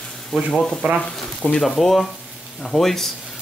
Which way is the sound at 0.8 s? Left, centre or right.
Right.